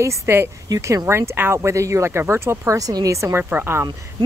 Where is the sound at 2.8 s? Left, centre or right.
Right.